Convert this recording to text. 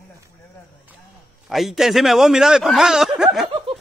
Ahí está encima de vos, mira, ve, pamado.